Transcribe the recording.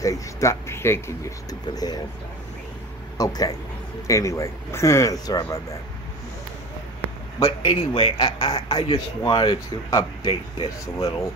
Okay, stop shaking your stupid hand. Okay, anyway, sorry about that. But anyway, I just wanted to update this a little.